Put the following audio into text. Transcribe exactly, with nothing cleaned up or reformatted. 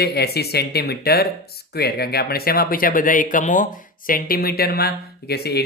એંસી centimetre square, કારણ કે આપણે શેમાં આપી છે આ બધા એકમો? સેન્ટીમીટરમાં. કે.